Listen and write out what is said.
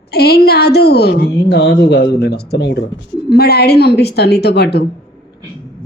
ఏం కాదు. ఏం కాదు కాదు, నేను వస్తాను కూడా. మా డాడీని పంపిస్తాను నీతో పాటు.